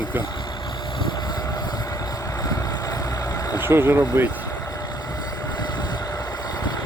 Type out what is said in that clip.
А що ж робити?